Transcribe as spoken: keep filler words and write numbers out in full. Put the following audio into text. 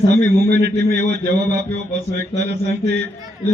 સામે મુંબઈની ટીમે એવો જવાબ આપ્યો બસો એકતાલીસ રનથી. એટલે.